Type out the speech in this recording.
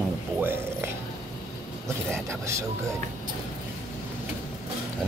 Boy, look at that. That was so good.